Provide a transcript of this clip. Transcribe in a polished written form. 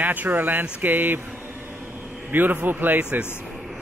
Natural landscape, beautiful places.